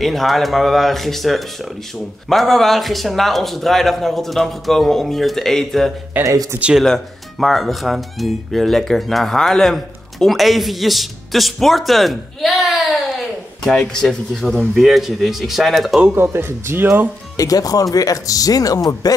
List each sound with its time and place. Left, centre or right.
0.0 s speech: centre
6.2 s speech: right
6.8 s speech: centre
13.7 s speech: centre
16.2 s speech: right
17.4 s speech: left